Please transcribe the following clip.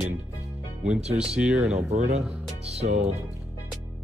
Winters here in Alberta. So.